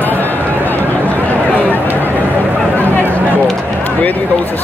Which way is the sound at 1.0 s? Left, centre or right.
Left.